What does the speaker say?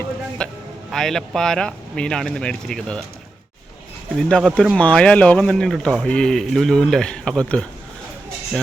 അയലപ്പാര മീനാണ് ഇന്ന് മേടിച്ചിരിക്കുന്നത്. ഇതിന്റെ അകത്തൊരു മായ ലോകം തന്നെ ഉണ്ട് കേട്ടോ, ഈ ലുലുവിന്റെ അകത്ത്.